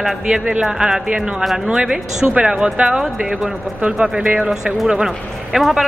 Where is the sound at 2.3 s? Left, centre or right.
Right.